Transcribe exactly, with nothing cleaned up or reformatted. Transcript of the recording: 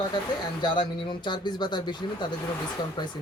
টাকাতে। অ্যান্ড যারা মিনিমাম চার পিস বা তার বেশি নেবেন, তাদের জন্য ডিসকাউন্ট প্রাইস।